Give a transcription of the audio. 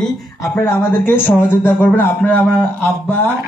আপনারা আমাদেরকে সহযোগিতা করবেন। আপনারা আমার আব্বা।